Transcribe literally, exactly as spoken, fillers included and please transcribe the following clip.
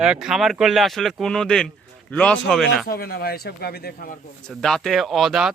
খামার করলে আসলে কোনোদিন লস হবে না। লস হবে না ভাই, এসব গাভী দিয়ে খামার করলে। আচ্ছা, দাঁতে অদাঁত।